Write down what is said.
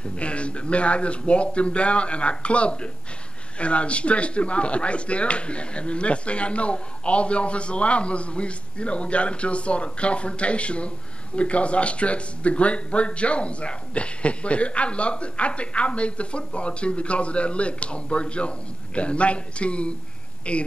And man, I just walked him down and I clubbed him. And I stretched him out right there. And the next thing I know, all the offensive linemen, we got into a sort of confrontational because I stretched the great Bert Jones out. But I loved it. I think I made the football team because of that lick on Bert Jones in 1980.